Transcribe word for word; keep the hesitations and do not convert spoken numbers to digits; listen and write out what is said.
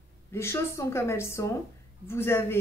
Les choses sont comme elles sont. Vous avez